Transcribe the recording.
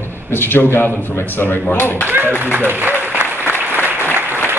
Mr. Joe Gavin from Accelerate Marketing. Thank you, Joe.